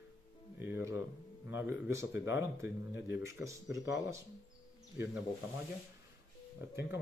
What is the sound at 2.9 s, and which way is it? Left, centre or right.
Speech, left.